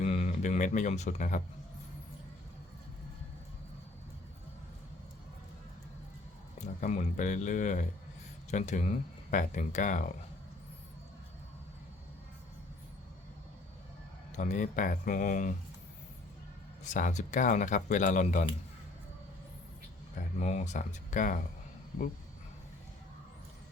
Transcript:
ดึงเม็ดมะยมสุดนะครับ แล้วก็หมุนไปเรื่อยๆ จนถึง8ถึง9ตอนนี้8โมง39นะครับ เวลาลอนดอน8โมง39ปุ๊บ